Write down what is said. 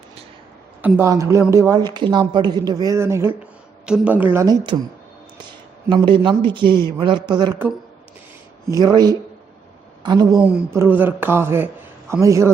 அன்பார்ந்தவர்களே, நம்முடைய வாழ்க்கையில் நாம் படுகின்ற வேதனைகள், துன்பங்கள் அனைத்தும் நம்முடைய நம்பிக்கையை வளர்ப்பதற்கும் இறை அனுபவம் பெறுவதற்காக அமைகிறது.